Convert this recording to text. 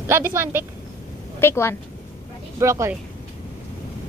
Love this one. Take one. Broccoli.